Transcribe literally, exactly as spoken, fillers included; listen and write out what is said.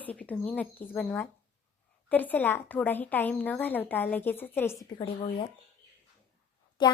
Recipe तुम्ही नक्कीच बनवाल. तर चला, थोडाही टाईम न घालवता लगेचच रेसिपीकडे वळूयात. त्या.